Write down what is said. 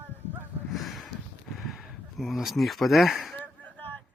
Воно сніг впаде.